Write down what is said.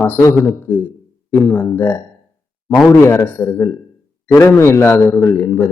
அசோகனுக்கு பின் வந்த மௌரிய அரசர்கள் திறமை இல்லாதவர்கள் என்பது.